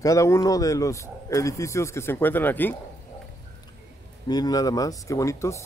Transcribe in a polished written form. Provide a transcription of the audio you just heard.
Cada uno de los edificios que se encuentran aquí. Miren nada más, qué bonitos.